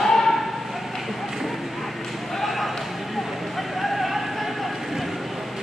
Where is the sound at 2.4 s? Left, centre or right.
Centre.